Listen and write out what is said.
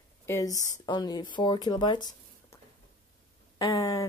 is only 4 kilobytes. And